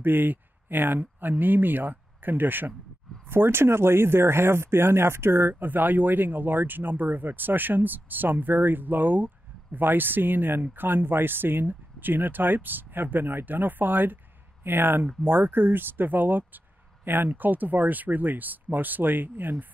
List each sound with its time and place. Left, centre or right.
0.0 s speech: right